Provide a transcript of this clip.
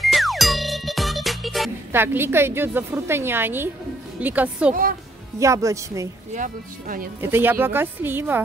Так, Лика идет за фрутоняней. Лика, сок яблочный. Яблочный. А, нет, это яблоко-слива.